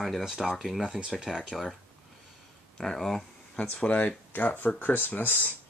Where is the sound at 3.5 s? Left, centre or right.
Left.